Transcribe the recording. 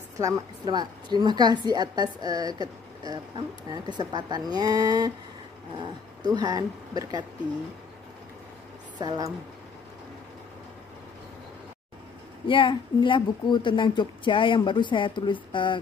Selamat, terima kasih atas kesempatannya. Tuhan berkati. Salam. Ya, inilah buku tentang Jogja yang baru saya tulis.